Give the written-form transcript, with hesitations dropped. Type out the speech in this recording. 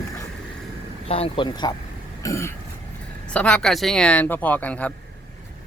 ข้างคนขับ สภาพการใช้งานพอๆกันครับ